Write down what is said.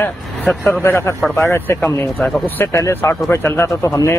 70 रुपए का फर्क पड़ पाएगा, इससे कम नहीं हो पाएगा। उससे पहले 60 रुपए चल रहा था तो हमने।